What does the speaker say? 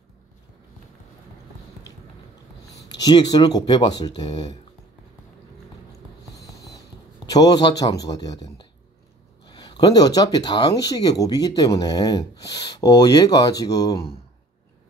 gx를 곱해봤을 때 저 4차 함수가 돼야 된대. 그런데 어차피 다항식의 곱이기 때문에 얘가 지금